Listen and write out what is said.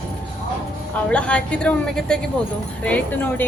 ಅವಳ ಹಾಕಿದರೆ ಒಮ್ಮೆಗೆ ತೆಗಿಬೋದು. ರೇಟ್ ನೋಡಿ.